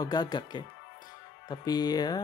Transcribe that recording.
Gagak ya. Tapi ya.